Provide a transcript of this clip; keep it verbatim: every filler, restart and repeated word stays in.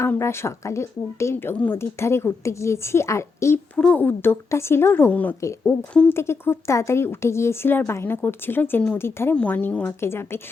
আমরা সকালে উঠে নদীর ধারে ঘুরতে গিয়েছি, আর এই পুরো উদ্যোগটা ছিল রৌনকের। ও ঘুম থেকে খুব তাড়াতাড়ি উঠে গিয়েছিল আর বায়না করছিল যে নদীর ধারে মর্নিং ওয়াকে যাবে।